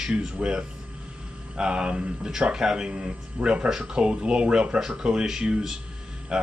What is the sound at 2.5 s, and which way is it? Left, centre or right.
Speech, right.